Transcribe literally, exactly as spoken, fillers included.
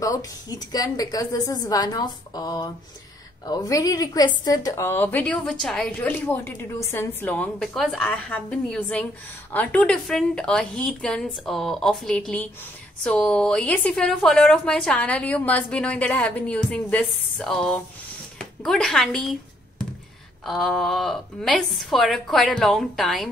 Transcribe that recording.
About heat gun, because this is one of uh, a very requested uh, video which I really wanted to do since long, because I have been using uh, two different uh, heat guns uh, of lately. So yes, if you're a follower of my channel, you must be knowing that I have been using this uh, good handy uh, mess for a quite a long time.